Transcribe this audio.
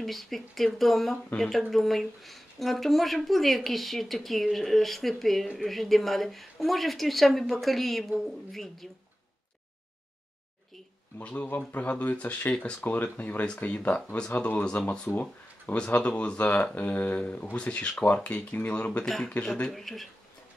Спекти вдома, я так думаю. А то, може, були якісь такі склепи жиди мали. А може, в тій самій бакалії був відділ. Можливо, вам пригадується ще якась колоритна єврейська їда. Ви згадували за мацу, ви згадували за гусячі шкварки, які вміли робити тільки жиди. Так, дуже.